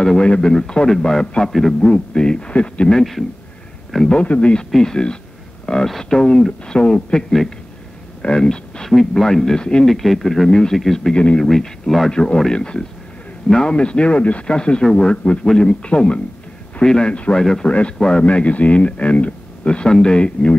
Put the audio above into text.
The way, have been recorded by a popular group, the Fifth Dimension. And both of these pieces, Stoned Soul Picnic and Sweet Blindness, indicate that her music is beginning to reach larger audiences. Now, Miss Nyro discusses her work with William Kloman, freelance writer for Esquire magazine and the Sunday New